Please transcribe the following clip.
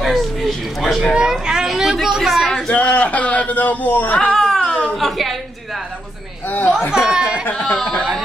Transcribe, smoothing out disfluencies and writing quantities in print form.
Nice to meet you. What's your name? I'm With the kiss. No, I don't have no more. Oh, okay, I didn't do that. That wasn't me. Bye.